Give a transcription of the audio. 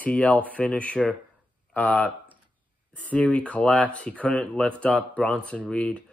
finisher. Theory collapsed. He couldn't lift up Bronson Reed.